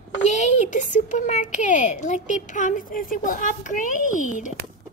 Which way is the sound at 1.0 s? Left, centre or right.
Left.